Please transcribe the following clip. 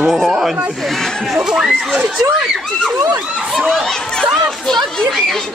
Вогонь! Вогонь! Чуть-чуть, чуть-чуть! Стоп, стоп, діти!